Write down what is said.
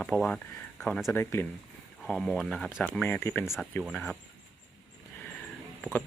เพราะว่าเขาน่าจะได้กลิ่นฮอร์โมนนะครับ จากแม่ที่เป็นสัตว์อยู่นะครับ ปก